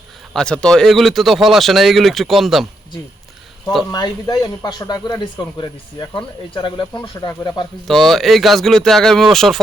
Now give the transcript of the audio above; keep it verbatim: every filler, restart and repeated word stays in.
আচ্ছা, তো এগুলিতে তো ফল আসে না, এগুলি একটু কম দাম। জি, ফল নাই বিদায় আমি পাঁচশো টাকা করে ডিসকাউন্ট করে দিচ্ছি। এখন এই চারাগুলো পনেরোশো টাকা করে পার পিস। তো এই গাছগুলিতে আগামী বছর।